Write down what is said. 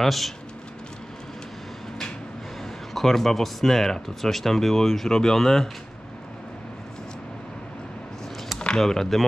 Korba Wosnera, to coś tam było już robione. Dobra,